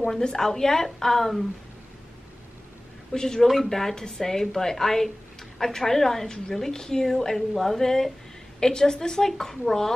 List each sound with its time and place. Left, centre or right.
0.0 s a woman's voice: centre
3.1 s a woman's voice: centre